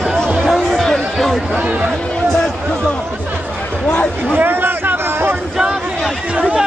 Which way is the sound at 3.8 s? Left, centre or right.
Centre.